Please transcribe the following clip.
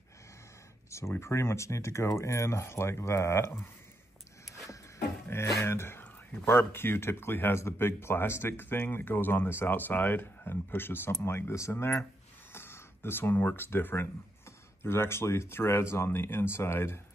So we pretty much need to go in like that. And your barbecue typically has the big plastic thing that goes on this outside and pushes something like this in there. This one works different. There's actually threads on the inside.